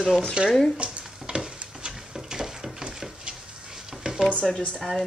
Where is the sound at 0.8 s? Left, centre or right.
Right.